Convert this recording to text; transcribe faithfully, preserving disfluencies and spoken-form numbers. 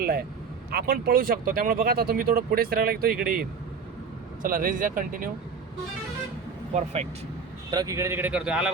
आहे, आपण पळू शकतो. त्यामुळे बघा, आता तुम्ही थोडं पुढे सरकला की तो इकडे येईल. चला, रेस द्या continue. Perfect. Truck इकडे तिकडे करतोय. आला.